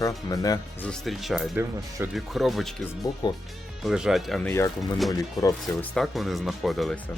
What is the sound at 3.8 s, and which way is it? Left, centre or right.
Speech, centre.